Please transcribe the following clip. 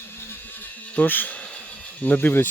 Тож, не дивлячись.